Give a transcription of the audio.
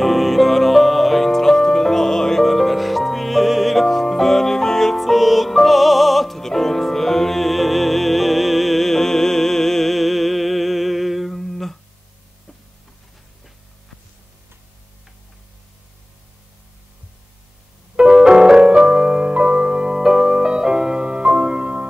Frieden, Eintracht bleiben bestehen, wenn wir zu Gott drum flehen.